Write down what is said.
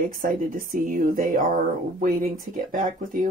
Excited to see you. They are waiting to get back with you.